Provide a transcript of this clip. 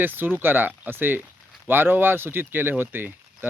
सुरू करा असे वारंवार सूचित केले होते. तर.